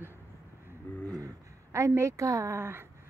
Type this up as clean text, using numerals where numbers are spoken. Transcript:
I make a